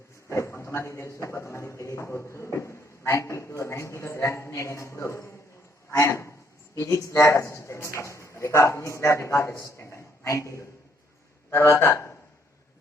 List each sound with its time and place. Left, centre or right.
0.3 s speech: left
9.9 s a sound: left
11.5 s speech: left